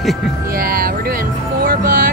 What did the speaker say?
Yeah, we're doing $4.